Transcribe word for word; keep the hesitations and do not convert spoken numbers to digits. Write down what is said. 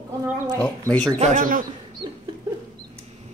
Going the wrong way. Oh, make sure you catch him. No, no, no.